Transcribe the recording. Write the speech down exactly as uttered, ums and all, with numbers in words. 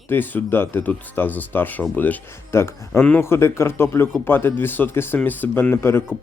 Ти сюди, ти тут ста за старшого будеш. Так, а ну ходи картоплю копати, дві сотки самі себе не перекопають.